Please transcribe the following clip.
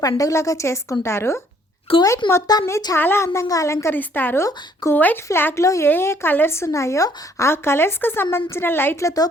పండుగలాగా చేసుకుంటారు. కువైట్ మొత్తాన్ని చాలా అందంగా అలంకరిస్తారు. కువైట్ ఫ్లాగ్లో ఏ ఏ కలర్స్ ఉన్నాయో ఆ కలర్స్కి సంబంధించిన లైట్లతో.